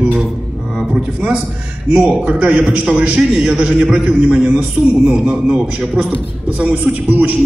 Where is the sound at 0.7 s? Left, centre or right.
Centre.